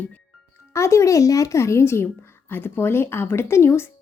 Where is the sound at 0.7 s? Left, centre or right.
Left.